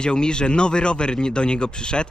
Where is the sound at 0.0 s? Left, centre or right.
Left.